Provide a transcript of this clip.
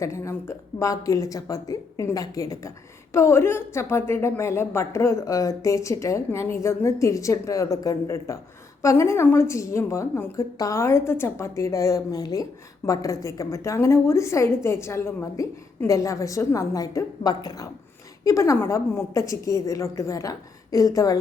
തന്നെ നമുക്ക് ബാക്കിയുള്ള ചപ്പാത്തി ഉണ്ടാക്കിയെടുക്കാം. ഇപ്പോൾ ഒരു ചപ്പാത്തിയുടെ മേലെ ബട്ടർ തേച്ചിട്ട് ഞാൻ ഇതൊന്ന് തിരിച്ചിട്ട് കൊടുക്കുന്നുണ്ട് കേട്ടോ. അപ്പോൾ അങ്ങനെ നമ്മൾ ചെയ്യുമ്പോൾ നമുക്ക് താഴത്തെ ചപ്പാത്തിയുടെ മേലെ ബട്ടർ തേക്കാൻ പറ്റും. അങ്ങനെ ഒരു സൈഡ് തേച്ചാലും മതി, ഇതിന്റെ എല്ലാ വശവും നന്നായിട്ട് ബട്ടറാവും. ഇപ്പം നമ്മുടെ മുട്ട ചിക്കി ഇതിലോട്ട് വരാം. ഇതിലത്തെ വെള്ളം.